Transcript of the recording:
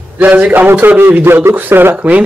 Birazcık amatör bir video oldu, kusura bakmayın.